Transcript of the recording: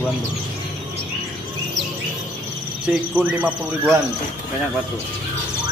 Ribuan tuh. Cikun 50 ribuan, banyak banget tuh.